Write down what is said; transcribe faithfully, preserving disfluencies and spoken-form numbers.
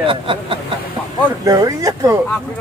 Lho iya kok.